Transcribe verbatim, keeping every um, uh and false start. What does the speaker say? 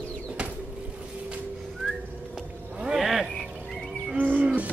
Yeah.